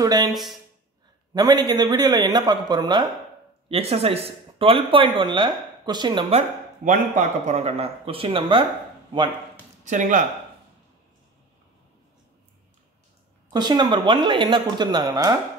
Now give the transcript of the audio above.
Students, நம்ம இன்னைக்கு இந்த வீடியோவில் என்ன பார்க்க போகிறோம்னா எக்ஸசைஸ் 12.1ல கொஸ்டின் நம்பர் 1 பார்க்க போகிறோம் கண்ணா. கொஸ்டின் நம்பர் 1 சரிங்களா? கொஸ்டின் நம்பர் 1ல என்ன கொடுத்துருந்தாங்கன்னா,